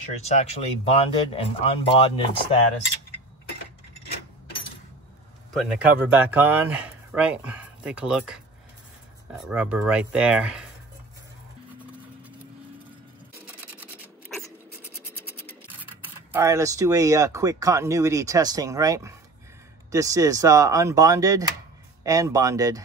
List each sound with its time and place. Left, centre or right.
0.2 s speech: centre
5.6 s speech: centre
13.5 s scratch: centre
16.3 s speech: centre